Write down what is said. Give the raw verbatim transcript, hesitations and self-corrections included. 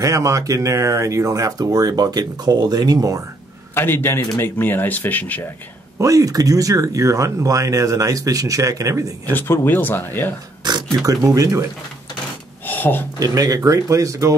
Hammock in there, and you don't have to worry about getting cold anymore. I need Denny to make me an ice fishing shack. Well, you could use your, your hunting blind as an ice fishing shack and everything. Just put wheels on it, yeah. You could move into it. Oh. It'd make a great place to go.